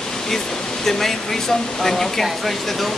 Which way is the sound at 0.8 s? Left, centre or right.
Centre.